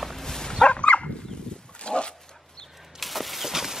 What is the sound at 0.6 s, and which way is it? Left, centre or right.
Dog, left.